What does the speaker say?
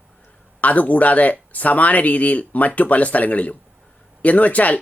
അതുകൂടാതെ സമാന രീതിയിൽ മറ്റു പല സ്ഥലങ്ങളിലും. എന്ന് വെച്ചാൽ